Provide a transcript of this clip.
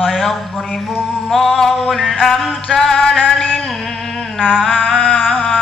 ويضرب الله الأمثال للناس.